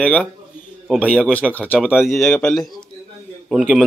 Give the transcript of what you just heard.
जाएगा। वो भैया को इसका खर्चा बता दिया जाएगा पहले उनके।